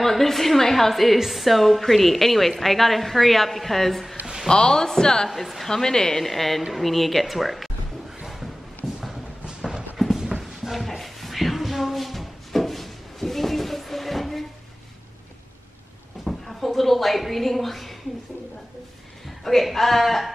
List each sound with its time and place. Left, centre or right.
0.0 s a woman's voice: centre
4.5 s a woman's voice: centre
5.3 s a woman's voice: centre
5.7 s a woman's voice: centre
6.2 s a woman's voice: centre
9.5 s clip-clop: centre
9.9 s clip-clop: centre
10.4 s a sound: centre
16.3 s a sound: centre
19.2 s speech: centre